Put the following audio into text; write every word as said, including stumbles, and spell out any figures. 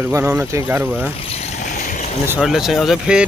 बनाउन चाहिँ गाह्रो भयो। अनि सरले चाहिँ अझ फेरि।